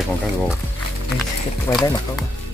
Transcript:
Con cá rô. Quay tới mặt không?